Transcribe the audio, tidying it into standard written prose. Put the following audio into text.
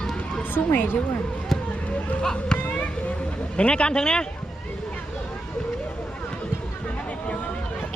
ซูมให้อยู่อะ ถึงแน่กันถึงแน่